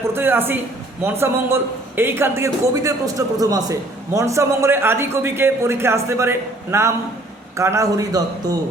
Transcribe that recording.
প্রথমে আসি মনসামঙ্গল। এইখান থেকে কবিদের প্রশ্ন প্রথম আসে। মনসামঙ্গলের আদি কবিকে পরীক্ষা আসতে পারে, নাম কানাহরি দত্ত।